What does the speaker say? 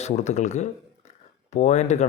സുഹൃത്തുക്കൾക്ക് പോയിന്റ്.